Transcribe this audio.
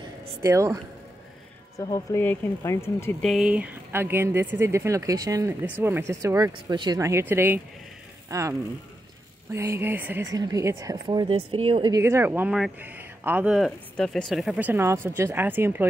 still. So hopefully I can find some today. Again, this is a different location. This is where my sister works, but she's not here today. But yeah, you guys, that is gonna be it for this video. If you guys are at Walmart, all the stuff is 25% off, so just ask the employee.